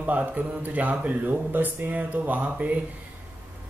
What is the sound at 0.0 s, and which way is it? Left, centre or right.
Speech, right.